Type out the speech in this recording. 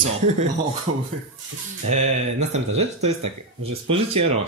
Następna rzecz to jest takie, że spożycie roślin.